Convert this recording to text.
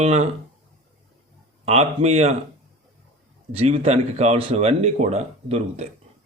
ఆత్మీయ జీవితానికి కావాల్సినవన్నీ కూడా దొరుకుతాయి.